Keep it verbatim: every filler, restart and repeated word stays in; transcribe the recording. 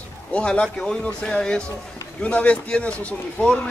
Ojalá que hoy no sea eso, que una vez tienen sus uniformes.